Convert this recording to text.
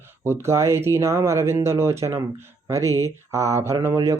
ఉద్గాయతీనాం అరవిందలోచనం. మరి ఆ ఆభరణముల.